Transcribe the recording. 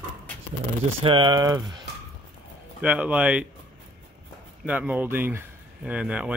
So I just have that light, that molding, and that one.